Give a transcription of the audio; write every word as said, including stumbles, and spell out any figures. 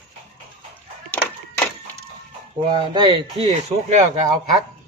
คั่วได้ที่สุกแล้วก็เอาผัก